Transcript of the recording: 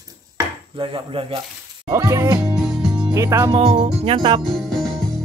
Udah siap, udah siap. Oke, kita mau nyantap.